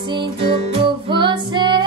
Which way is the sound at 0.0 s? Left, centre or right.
Centre.